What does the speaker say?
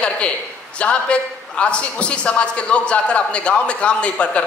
करके जहाँ पे उसी समाज के लोग जाकर अपने गांव में काम नहीं कर।